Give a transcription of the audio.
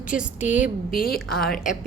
হচ্ছে স্টেপ, বে আর।